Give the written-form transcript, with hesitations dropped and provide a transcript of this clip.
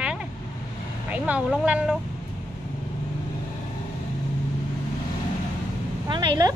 Nè, bảy màu long lanh luôn. Con này lớp.